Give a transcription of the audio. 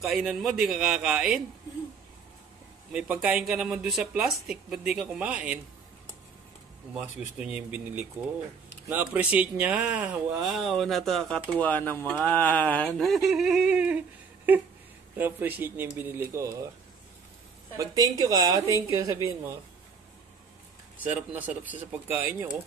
Kainan mo, di ka kakain. May pagkain ka naman doon sa plastic, ba't di ka kumain? Mas gusto niya yung binili ko. Na-appreciate niya. Wow, nakakatuwa naman. Na-appreciate niya yung binili ko. Oh. Mag-thank you ka. Thank you, sabihin mo. Sarap na sarap siya sa pagkain niya, oh.